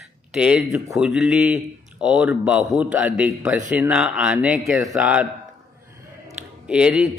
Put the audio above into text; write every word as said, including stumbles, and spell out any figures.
तेज खुजली और बहुत अधिक पसीना आने के साथ। एरिथ।